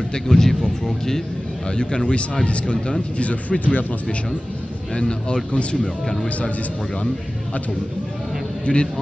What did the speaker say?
Technology for 4K, you can receive this content. It is a free-to-air transmission, and all consumers can receive this program at home. You need